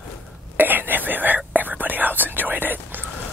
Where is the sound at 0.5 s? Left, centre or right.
Right.